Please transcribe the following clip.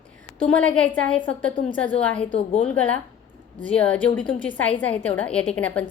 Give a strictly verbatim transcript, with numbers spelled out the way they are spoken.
तुम्हाला घ्यायचा आहे फक्त तुमचा जो आहे तो गोल गळा, जेवढी तुमची साईज आहे तेवढा. या ठिकाणी आपण.